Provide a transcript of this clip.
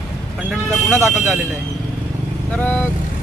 खंडणीचा गुन्हा दाखल झालेला आहे. तर.